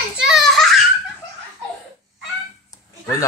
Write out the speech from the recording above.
馆长。